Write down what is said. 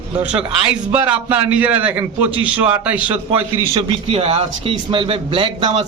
দর্শক, আইসবার আপনারা নিজেরা দেখেন 2500, 2800, 3500 বিক্রি হয়। আজকে ইসমাইল ভাই ব্ল্যাক দাম।